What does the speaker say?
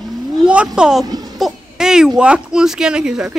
What the fuck? Ey, wak un skin aki, sa.